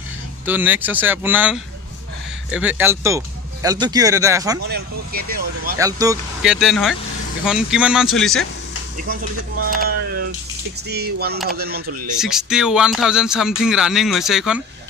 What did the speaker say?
তো নেক্সট আছে আপোনাৰ এইফালে এল্ট'। এল্ট' কি হয় দাদা এখন? এখন এল্টো K10 হয় তোমাৰ। এল্ট' K10 হয়। এইখন কিমান মান চলিছে? এইখন চলিছে তোমাৰ 61,000 মান চলিলে। 61,000 something running হৈছে এইখন।